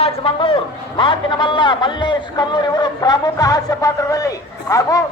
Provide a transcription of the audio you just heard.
ಮಂಗಳೂರು, ಮಾತಿನ ಮಲ್ಲ ಮಲ್ಲೇಶ್ ಕಲ್ಲೂರ್ ಇವರು ಪ್ರಮುಖ ಹಾಸ್ಯ ಪಾತ್ರದಲ್ಲಿ ಹಾಗೂ.